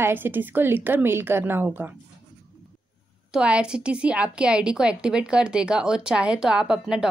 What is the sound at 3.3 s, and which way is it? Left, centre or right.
A woman's voice, centre.